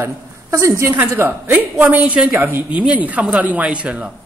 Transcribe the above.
但是你今天看这个，哎，外面一圈表皮，里面你看不到另外一圈了。